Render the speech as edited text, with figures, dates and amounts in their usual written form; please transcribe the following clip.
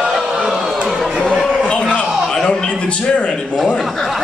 Oh no, I don't need the chair anymore.